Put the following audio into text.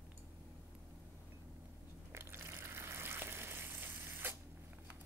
(no speech)